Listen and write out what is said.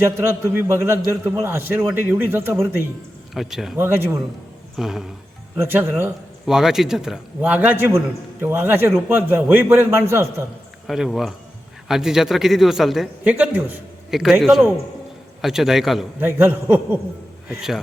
जत्रा तुम्ही बघलात जर तुम्हाला आश्चर्य वाटेल, एवढी जत्रा भरते ही. वाघाची म्हणून. हां हां लक्षात राहा. वाघाचीच जत्रा. वाघाची म्हणून, त्या वाघाच्या रूपात होईपर्यंत माणसं असतात. अरे वा. आणि ती जत्रा किती दिवस चालते? एकच दिवस. एकच दिवस. दैकालो. अच्छा, दैकालो. दैकालो. अच्छा.